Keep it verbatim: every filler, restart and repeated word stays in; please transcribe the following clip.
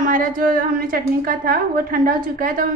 हमारा जो हमने चटनी का था वो ठंडा हो चुका है, तो।